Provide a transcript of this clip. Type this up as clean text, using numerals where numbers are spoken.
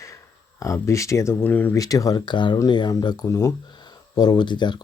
বৃষ্টি, এত পরিমাণ বৃষ্টি হওয়ার কারণে আমরা কোনো পরবর্তীতে আর।